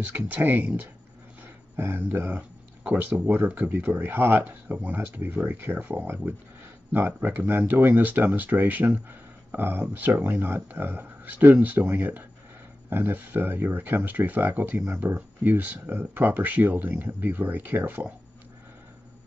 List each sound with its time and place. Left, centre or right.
0.0 s speech: centre